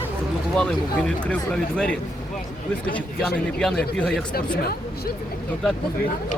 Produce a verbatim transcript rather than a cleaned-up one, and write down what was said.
Заблокували йому, він відкрив праві двері, вискочив, п'яний, не п'яний, а бігає як спортсмен. То так побіг.